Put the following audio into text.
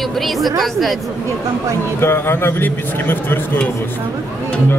Бриз заказать. Две компании. Да, она в Липецке, мы в Тверской области. Да.